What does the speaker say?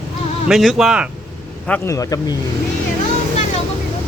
ไม่นึกว่าภาคเหนือจะมี มีแล้วบ้านเราก็มีรถ